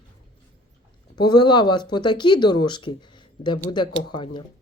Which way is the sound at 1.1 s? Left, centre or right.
Centre.